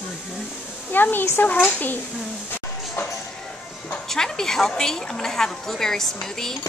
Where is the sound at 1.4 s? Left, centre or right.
Left.